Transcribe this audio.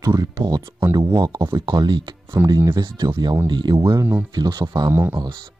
To report on the work of a colleague from the University of Yaoundé, a well-known philosopher among us.